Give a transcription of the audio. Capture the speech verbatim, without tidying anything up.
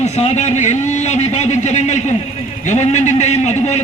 സാധാരണ എല്ലാ വിഭാഗം ജനങ്ങൾക്കും ഗവൺമെന്റിന്റെയും അതുപോലെ.